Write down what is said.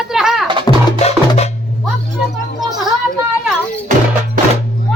Vakratunda Mahakaya.